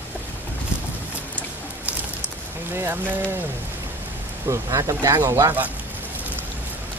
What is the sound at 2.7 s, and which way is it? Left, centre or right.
Speech, right.